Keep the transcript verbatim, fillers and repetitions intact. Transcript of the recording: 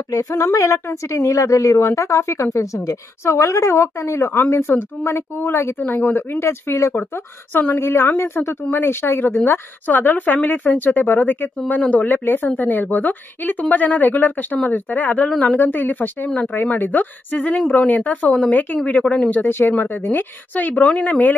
Place ನಮ್ಮ electronic city ನೀಲಾದ್ರಲ್ಲಿ ಇರುವಂಥ coffee ಕನ್ಫೆಕ್ಷನ್ಗೆ. So ಒಳಗಡೆ ಹೋಗ್ತಾನೆ ಇಲ್ಲಿ ಆಂಬಿಯನ್ಸ್ ಒಂದು ತುಂಬಾನೇ ಕೂಲ್ ಆಗಿತ್ತು, ನನಗೆ ಒಂದು ವಿಂಟೇಜ್ ಫೀಲೇ ಕೊಡ್ತು. ಸೊ ನನಗೆ ಇಲ್ಲಿ ಆಂಬಿಯನ್ಸ್ ಅಂತೂ ತುಂಬಾನೇ ಇಷ್ಟ ಆಗಿರೋದ್ರಿಂದ ಸೊ ಅದರಲ್ಲೂ ಫ್ಯಾಮಿಲಿ ಫ್ರೆಂಡ್ಸ್ ಜೊತೆ ಬರೋದಕ್ಕೆ ತುಂಬಾನೇ ಒಂದು ಒಳ್ಳೆ ಪ್ಲೇಸ್ ಅಂತಾನೆ ಹೇಳ್ಬೋದು. ಇಲ್ಲಿ ತುಂಬಾ ಜನ ರೆಗ್ಯುಲರ್ ಕಸ್ಟಮರ್ ಇರ್ತಾರೆ. ಅದರಲ್ಲೂ ನನಗಂತೂ ಇಲ್ಲಿ ಫಸ್ಟ್ ಟೈಮ್ ನಾನು ಟ್ರೈ ಮಾಡಿದ್ದು ಸಿಸಿಲಿಂಗ್ ಬ್ರೌನಿ ಅಂತ. ಸೊ ಒಂದು ಮೇಕಿಂಗ್ ವಿಡಿಯೋ ಕೂಡ ನಿಮ್ಮ ಜೊತೆ ಶೇರ್ ಮಾಡ್ತಾ ಇದ್ದೀನಿ. ಸೊ ಈ ಬ್ರೌನಿನ ಮೇಲೆ